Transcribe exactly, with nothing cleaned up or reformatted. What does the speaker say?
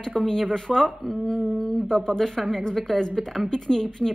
Dlaczego mi nie wyszło? Bo podeszłam jak zwykle zbyt ambitnie i nie